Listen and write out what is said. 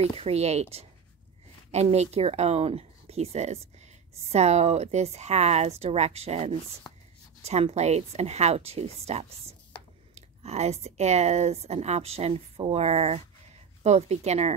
Recreate and make your own pieces. So this has directions, templates, and how-to steps. This is an option for both beginner